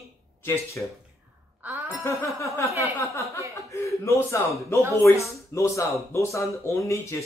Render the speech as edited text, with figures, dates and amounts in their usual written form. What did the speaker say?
Gesture. Ah, okay. No sound, no voice, No sound. No sound, no sound, only gesture.